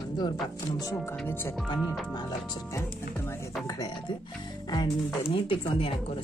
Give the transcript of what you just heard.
வந்து ஒரு 10 நிமிஷம் உட்காந்து செக் பண்ணி எடுத்து மேலே வச்சுருக்கேன். அந்த மாதிரி எதுவும் கிடையாது. அண்ட் நேற்றுக்கு வந்து எனக்கு ஒரு